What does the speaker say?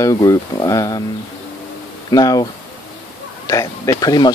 Group. Now, they pretty much